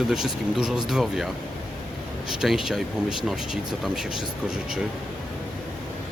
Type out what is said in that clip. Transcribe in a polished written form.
Przede wszystkim dużo zdrowia, szczęścia i pomyślności, co tam się wszystko życzy.